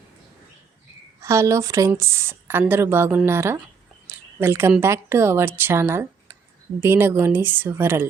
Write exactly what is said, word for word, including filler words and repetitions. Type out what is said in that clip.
Hello friends, అందరూ బాగున్నారా? Welcome back to our channel Beenagoni's World.